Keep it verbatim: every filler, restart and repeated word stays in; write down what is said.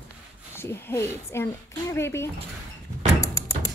She hates. And come here, baby.